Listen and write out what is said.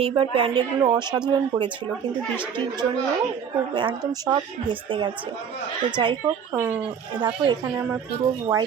এইবার প্যান্ডেলগুলো অসাধারণ করেছিল, কিন্তু বৃষ্টির জন্য খুব একদম সব ভেস্তে গেছে। তো যাই হোক, দেখো এখানে আমার পুরো হোয়াইট।